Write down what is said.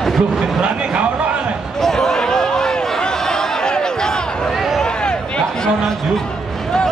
Loh, genderange gak ono arek. Gak iso lanjut.